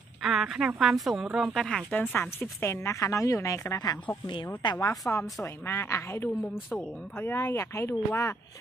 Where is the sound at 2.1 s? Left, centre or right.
Left.